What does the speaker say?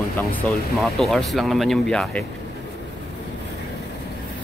Papuntang Seoul. Mga 2 hours lang naman yung biyahe.